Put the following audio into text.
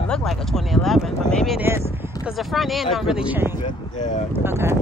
Look like a 2011, but maybe it is because the front end don't really change. Yeah. Okay.